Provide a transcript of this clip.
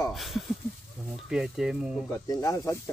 Mus pias ces mus.